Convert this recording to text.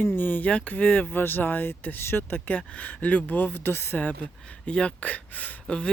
Ні, як ви вважаєте, що таке любов до себе? Як ви